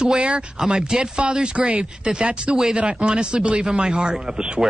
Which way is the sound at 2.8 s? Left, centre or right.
Right.